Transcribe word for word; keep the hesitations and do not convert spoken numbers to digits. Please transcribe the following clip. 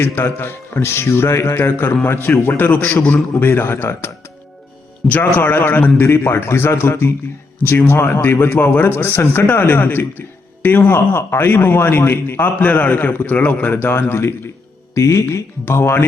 येतात, पण शिवराय त्या कर्माचे वटवृक्ष बनून उभे राहतात. ज्या काळात मंदिरे पाडली जात होती, जेव्हा देवत्वावरच संकट आले होते, तेव्हा आई भवानीने आपल्या लाडक्या पुत्राला वरदान दिले. ती भवानी.